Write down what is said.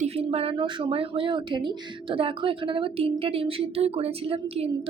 Tiffin বানানোর সময় হয়ে ওঠেনি। তো দেখো এখানে দেখো তিনটে ডিম সিদ্ধই করেছিলাম, কিন্তু।